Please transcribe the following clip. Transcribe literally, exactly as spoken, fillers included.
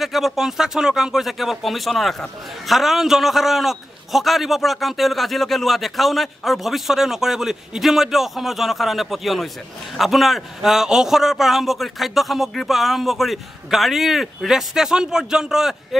কেৱল কনষ্ট্ৰাকশ্যনৰ কাম কৰিছে, কেৱল কমিশ্যনৰ আশাত। সাধাৰণ জনসাধাৰণক সকাহ দিব পৰা কাম তেওঁলোকে আজিলৈকে লোৱা দেখাও নাই আৰু ভৱিষ্যতেও নকৰে বুলি ইতিমধ্যে অসমৰ জনসাধাৰণে পতিয়ন হৈছে। আপোনাৰ ঔষধৰ পৰা আৰম্ভ কৰি, খাদ্য সামগ্ৰীৰ পৰা আৰম্ভ কৰি গাড়ীৰ ৰেজিষ্ট্ৰেশ্যন পৰ্যন্ত এই।